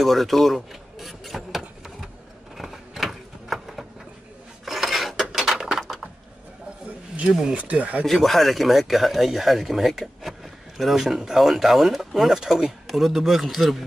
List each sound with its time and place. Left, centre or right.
0.0 s a man's voice: centre
0.6 s rub: centre
2.5 s a sound: centre
4.6 s dishes: centre
7.5 s speech: right
8.0 s a man's voice: centre